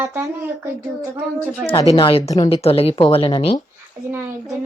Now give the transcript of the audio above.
సాతాను యొక్క దూతగా ఉంచబడి అది నా యొద్ద నుండి తొలగిపోవలెనని. అది నా యొద్ద.